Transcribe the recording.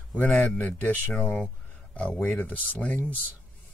We're going to add an additional weight of the slings.